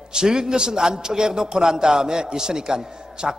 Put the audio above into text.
적은 것은 안 쪼개 놓고 난 다음에 있으니까.